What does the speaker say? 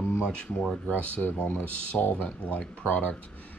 Much more aggressive, almost solvent-like product.